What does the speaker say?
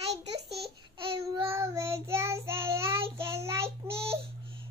I do see and roll just like me.